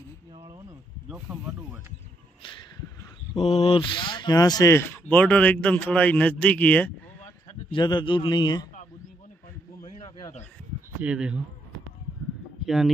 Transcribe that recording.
और यहाँ से बॉर्डर एकदम थोड़ा ही नज़दीक ही है, ज़्यादा दूर नहीं है। ये देखो यहाँ।